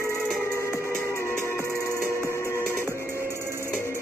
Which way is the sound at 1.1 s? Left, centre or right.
Left.